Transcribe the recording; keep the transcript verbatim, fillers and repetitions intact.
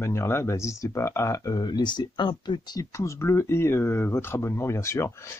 Manière-là, bah, n'hésitez pas à euh, laisser un petit pouce bleu et euh, votre abonnement bien sûr.